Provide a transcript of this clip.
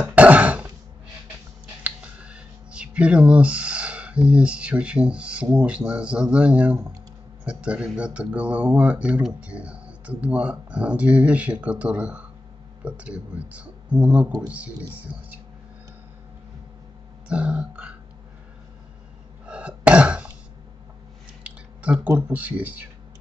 Теперь у нас есть очень сложное задание. Это, ребята, голова и руки. Это две вещи, которых потребуется много усилий сделать. Так. Так, корпус есть.